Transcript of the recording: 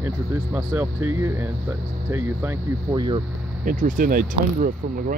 Introduce myself to you and tell you thank you for your interest in a Tundra from LaGrange.